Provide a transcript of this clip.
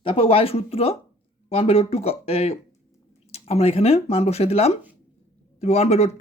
তারপর ওয়াই সূত্র 1 by root two, আমরা এখানে মান বসিয়ে দিলাম। তবে 1 বাই রুট।